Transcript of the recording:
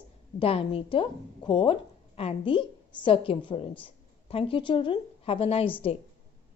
diameter, chord and the circumference. Thank you children. Have a nice day.